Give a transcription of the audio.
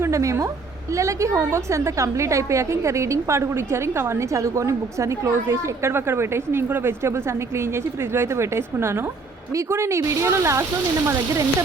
ఉండే మేము. పిల్లలకి హోంవర్క్స్ అంతా కంప్లీట్ అయిపోయాక ఇంకా రీడింగ్ పార్ట్ కూడా ఇచ్చారు. ఇంకా అవన్నీ చదువుకొని బుక్స్ అన్ని క్లోజ్ చేసి ఎక్కడక్కడ పెట్టేసి నేను కూడా వెజిటేబుల్స్ అన్ని క్లీన్ చేసి ఫ్రిడ్జ్లో అయితే పెట్టేసుకున్నాను. మీకు నేను ఈ వీడియోలో లాస్ట్లో నిన్న మా దగ్గర ఎంత